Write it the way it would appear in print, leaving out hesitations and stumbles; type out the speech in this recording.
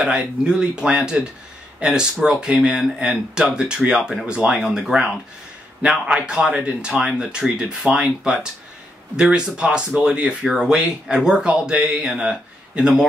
That I had newly planted, and a squirrel came in and dug the tree up, and it was lying on the ground. Now, I caught it in time, the tree did fine, but there is the possibility if you're away at work all day and in the morning